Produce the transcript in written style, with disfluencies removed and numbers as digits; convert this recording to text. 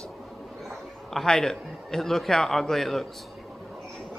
I hate it. Look how ugly it looks.